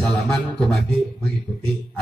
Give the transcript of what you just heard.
Salaman kumargi mengikuti.